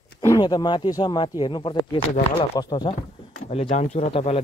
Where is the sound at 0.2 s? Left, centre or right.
Centre.